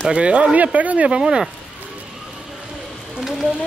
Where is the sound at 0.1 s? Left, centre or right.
Right.